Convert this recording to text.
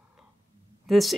This